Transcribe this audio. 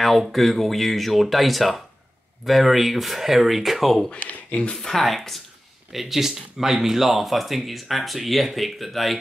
How Google use your data. Very, very cool. In fact, it just made me laugh. I think it's absolutely epic that they